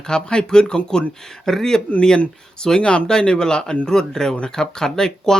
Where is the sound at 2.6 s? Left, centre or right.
Left.